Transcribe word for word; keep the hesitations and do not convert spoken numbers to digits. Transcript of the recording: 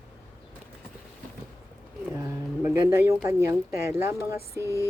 Ayan. Maganda yung kanyang tela, mga sis.